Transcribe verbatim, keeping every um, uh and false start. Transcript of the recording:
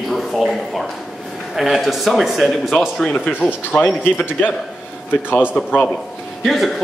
Of falling apart. And to some extent, it was Austrian officials trying to keep it together that caused the problem. Here's a